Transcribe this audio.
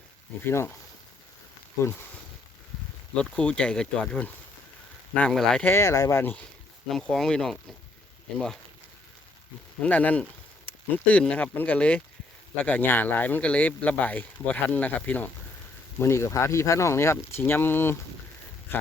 นี่พี่น้อง พุ่น รถคู่ใจก็จอดพุ่น น้ำก็หลายแท้หลายบ้านนี่น้ำคลองพี่น้อง เห็นบ่ มันอันนั้น มันตื้นนะครับ มันก็เลย แล้วก็หญ้าหลายมันก็เลยระบายบ่ทันนะครับ พี่น้อง มื้อนี้ก็พาพี่พาน้องนี่ครับสิยำ